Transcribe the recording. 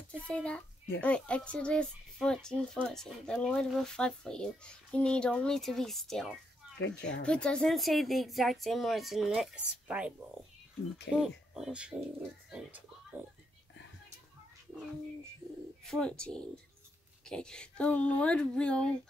To say that? Yeah. All right, Exodus 14:14. The Lord will fight for you. You need only to be still. Good job. But it doesn't say the exact same words in this Bible. Okay. I'll show you what's 14. Okay. The Lord will